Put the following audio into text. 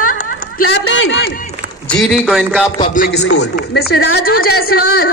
Clapping. GD Goenka Public School. Mr. Raju Jaiswal.